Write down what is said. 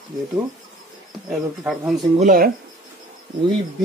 যিহেতু A vector third person singular, will.